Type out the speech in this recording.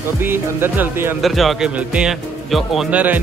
तो अभी अंदर चलते हैं, अंदर जाके मिलते हैं जो ओनर है।